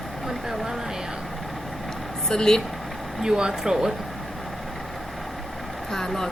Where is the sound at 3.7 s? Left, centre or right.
Centre.